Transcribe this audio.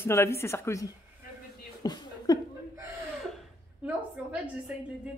Dans la vie, c'est Sarkozy. Non, parce qu'en fait, j'essaye de l'aider.